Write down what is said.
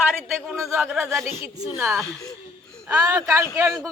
বাড়িতে কোনো ঝগড়াঝাটি কিচ্ছু না। কালকে আমি।